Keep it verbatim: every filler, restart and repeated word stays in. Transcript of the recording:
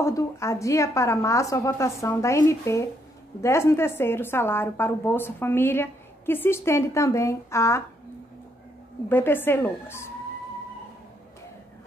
Adia para março a votação da M P, o décimo terceiro salário para o Bolsa Família, que se estende também a B P C Loas.